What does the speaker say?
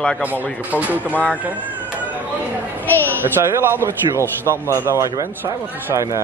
Gelijk allemaal hier een foto te maken. Het zijn hele andere churros dan wij gewend zijn, want het zijn